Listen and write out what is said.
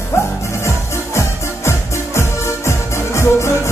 (no speech)